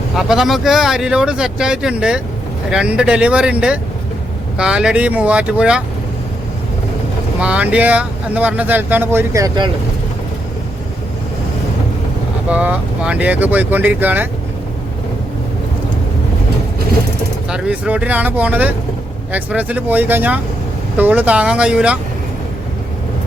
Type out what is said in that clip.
അപ്പോൾ നമുക്ക് അരിലോഡ് സെറ്റായിട്ടുണ്ട്. 2 ഡെലിവറി ഉണ്ട്. കാലടി, മൂവാറ്റുപുഴ, മാണ്ഡ്യ എന്ന് പറഞ്ഞ സ്ഥലത്താണ് പോയി കയറ്റാനുള്ളത്. അപ്പോൾ മാണ്ഡ്യക്ക് പോയിക്കൊണ്ടിരിക്കുകയാണ്. സർവീസ് റോഡിനാണ് പോണത്. എക്സ്പ്രസ്സിൽ പോയി കഴിഞ്ഞാൽ ടോള് താങ്ങാൻ കഴിയൂല.